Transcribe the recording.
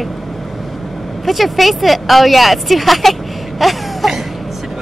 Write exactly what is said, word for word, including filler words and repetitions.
Put your face in. Oh yeah, it's too high.